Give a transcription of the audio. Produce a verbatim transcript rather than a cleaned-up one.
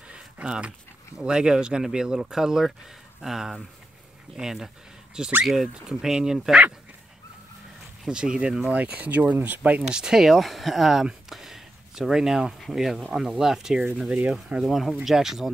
Um, Lego is gonna be a little cuddler, um, and just a good companion pet. You can see he didn't like Jordan's biting his tail. Um, so right now we have on the left here in the video, or the one Jackson's holding.